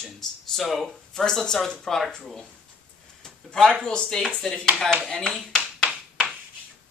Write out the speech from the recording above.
So first let's start with the product rule. The product rule states that if you have any